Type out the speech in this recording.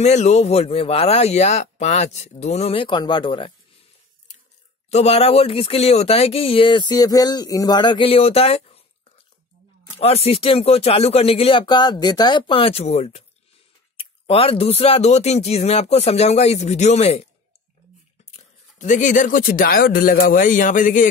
में लो वोल्ट में 12 या 5 दोनों में कन्वर्ट हो रहा है। तो 12 वोल्ट किसके लिए होता है कि ये CFL inverter के लिए होता है और सिस्टम को चालू करने के लिए आपका देता है 5 वोल्ट। और दूसरा 2-3 चीज मैं आपको समझाऊंगा इस वीडियो में। तो देखिए इधर कुछ डायोड लगा हुआ है, यहाँ पे देखिए।